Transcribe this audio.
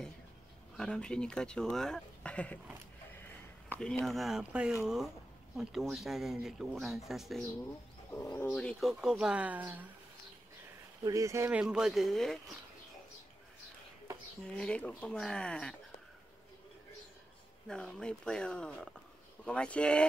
바람 쐬니까 좋아? 주니어가 아파요. 똥을 싸야 되는데 똥을 안 쌌어요. 우리 꼬꼬마, 우리 새 멤버들. 우리 꼬꼬마 너무 이뻐요. 꼬꼬마씨.